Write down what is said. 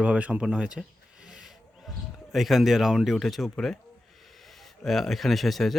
ভাবে সম্পন্ন হয়েছে। এখান দিয়ে রাউন্ডে উঠেছে উপরে, এখানে শেষ হয়েছে।